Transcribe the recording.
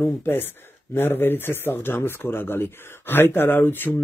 պես ներվերիցս սաղ ջանս կորա գալի։ Հայտարարություններ։